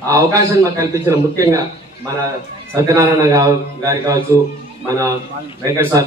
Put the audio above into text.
ఆ అవకాశాన్ని మాకు కల్పించిన ముఖ్యంగా మన సత్యనారాయణ గారి కావచ్చు, మన వెంకట.